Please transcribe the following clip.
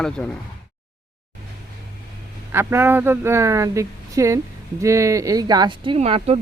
আলোচনা। আপনারা হয়তো দেখছেন যে এই গাছটির মাত্র